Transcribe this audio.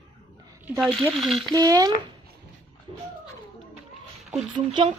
Daidep zung tlem kut zung chang.